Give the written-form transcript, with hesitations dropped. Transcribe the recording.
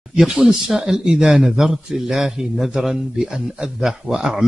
يقول السائل: إذا نذرت لله نذرا بأن أذبح وأعمل.